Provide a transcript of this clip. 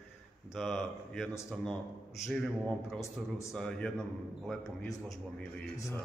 Da jednostavno živimo u ovom prostoru sa jednom lepom izložbom ili sa